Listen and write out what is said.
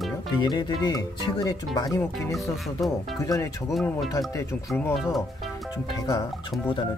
근데 얘네들이 최근에 좀 많이 먹긴 했었어도 그 전에 적응을 못할 때 좀 굶어서 좀 배가 전보다는.